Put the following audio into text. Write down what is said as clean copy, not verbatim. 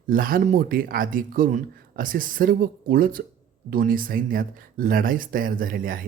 लहान मोठे आदी करून असे सर्व कुळच दोन्ही सैन्यात लढाईस तयार झालेले आहे.